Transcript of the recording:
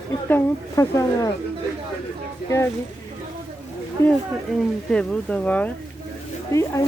İstanbul Pazar'a geldik. Biraz elimizde burada var. Bir.